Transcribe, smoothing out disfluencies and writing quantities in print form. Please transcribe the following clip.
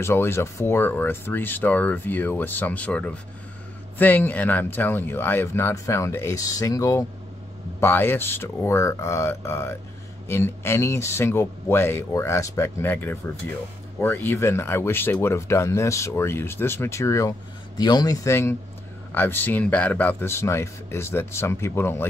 There's always a 4 or a 3-star review with some sort of thing, and I'm telling you, I have not found a single biased or in any single way or aspect negative review, or even I wish they would have done this or used this material. The only thing I've seen bad about this knife is that some people don't like